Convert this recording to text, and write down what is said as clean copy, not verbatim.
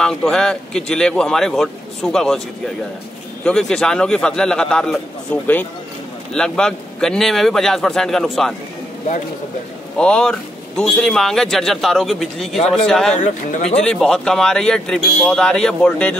मांग तो है कि जिले को हमारे सूखा घोषित किया गया है, क्योंकि किसानों की फसलें लगातार सूख गई, लगभग गन्ने में भी 50% का नुकसान है। और दूसरी मांग है जर्जर तारों की बिजली की समस्या है, बिजली बहुत कम आ रही है, ट्रिपिंग बहुत आ रही है, वोल्टेज।